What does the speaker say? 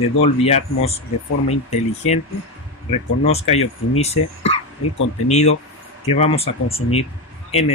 De Dolby Atmos de forma inteligente reconozca y optimice el contenido que vamos a consumir en.